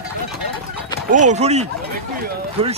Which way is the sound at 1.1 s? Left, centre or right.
Centre.